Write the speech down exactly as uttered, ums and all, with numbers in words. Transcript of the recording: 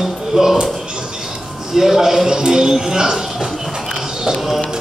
Club is hereby declared winner.